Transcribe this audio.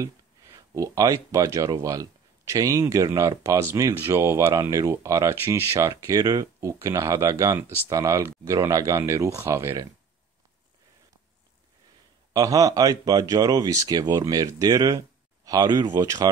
ու այդ պատճառով ալ չէին կրնար բազմիլ ժողովարաններու առաջին շարքերը ու գնահատական ստանալ կրօնականներու խաւերէն։ Ահա այդ պատճառով իսկ է, որ մեր Տէրը 100 ոչխար։